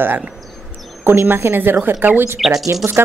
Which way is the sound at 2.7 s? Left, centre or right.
Right.